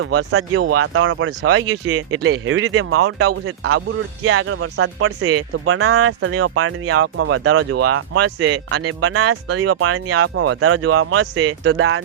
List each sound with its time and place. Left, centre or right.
0.0 s speech: right